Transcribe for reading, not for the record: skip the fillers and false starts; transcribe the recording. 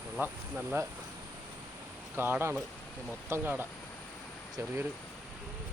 കൊള്ളാം, നല്ല കാടാണ്, മൊത്തം കാടാണ്. ചെറിയൊരു.